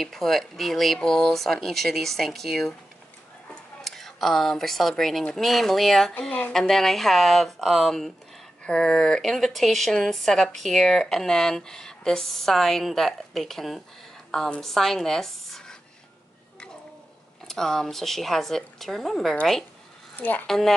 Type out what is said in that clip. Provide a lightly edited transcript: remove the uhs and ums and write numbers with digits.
Put the labels on each of these. Thank you for celebrating with me, Maleah. And then I have her invitation set up here, and then this sign that they can sign this. So she has it to remember, right? Yeah. And